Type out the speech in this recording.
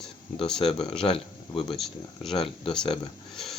До себе, жаль, вибачте, жаль до себе.